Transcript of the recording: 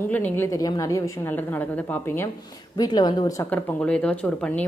உங்களை நீங்களே தெரியாமல் நிறைய விஷயம் நல்லது நடக்கிறத பார்ப்பீங்க. வீட்டில் வந்து ஒரு சக்கரை பொங்கலோ ஏதாச்சும் ஒரு பண்ணி.